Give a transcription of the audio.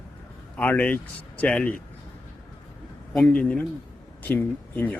R.H. 젤릭, 옮긴 이는 김인혁.